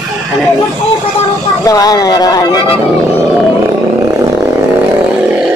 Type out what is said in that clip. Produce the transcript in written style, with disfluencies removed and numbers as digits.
Ano? Ito, ano, ano.